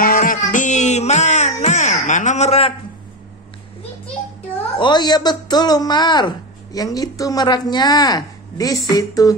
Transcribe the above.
Merak di mana? Mana merak? Di situ. Oh iya betul Umar. Yang itu meraknya di situ.